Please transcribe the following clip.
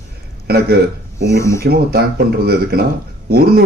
எனக்கு உங்களுக்கு முக்கியமாக thank பண்ணுறது எதுக்குன்னா, ஒரு.